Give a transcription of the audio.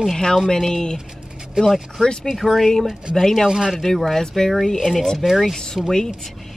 How many, like Krispy Kreme, they know how to do raspberry, and it's very sweet.